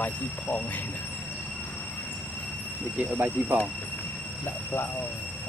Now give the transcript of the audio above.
បាយស៊ីផង គេឲ្យបាយស៊ីផង ដាក់ផ្លាក។